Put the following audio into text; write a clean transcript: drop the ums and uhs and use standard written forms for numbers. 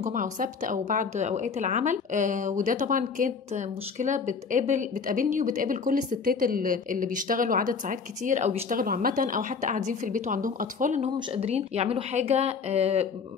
جمعه وسبت أو بعد أوقات العمل. وده طبعا كانت مشكلة بتقابلني وبتقابل كل الستات اللي بيشتغلوا عدد ساعات كتير أو بيشتغلوا عامة أو حتى قاعدين في البيت وعندهم أطفال، ان هم مش قادرين يعملوا حاجة.